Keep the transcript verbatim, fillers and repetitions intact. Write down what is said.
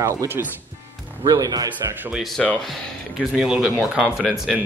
Out, which is really nice actually. So it gives me a little bit more confidence in